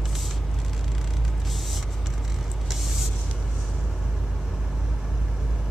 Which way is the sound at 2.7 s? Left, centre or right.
Centre.